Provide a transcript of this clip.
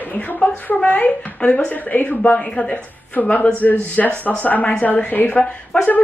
Ingepakt voor mij. Want ik was echt even bang. Ik had echt verwacht dat ze 6 tassen aan mij zouden geven. Maar ze hebben